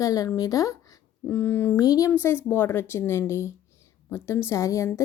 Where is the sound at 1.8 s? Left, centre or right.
Left.